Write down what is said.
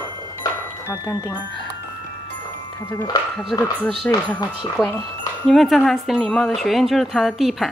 好淡定啊！他这个姿势也是好奇怪，因为在他心里，猫的学院就是他的地盘。